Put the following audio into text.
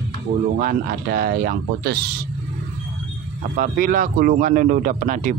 Gulungan ada yang putus. Apabila gulungan ini udah pernah